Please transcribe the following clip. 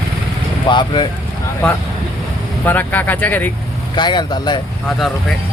बापरे. पराग काकाच्या घरी. काय घाल चाललाय? 1000 रुपये.